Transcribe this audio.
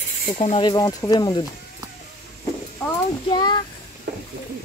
Faut qu'on arrive à en trouver, mon doudou. Oh, regarde.